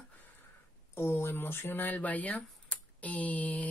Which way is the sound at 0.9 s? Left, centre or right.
Left.